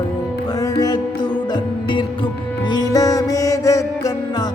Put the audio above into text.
பழத்துடன் நிற்கும் நீலமேக கண்ணா.